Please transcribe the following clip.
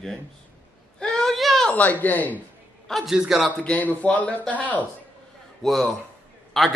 Games? Hell yeah, I like games. I just got out the game before I left the house. Well, I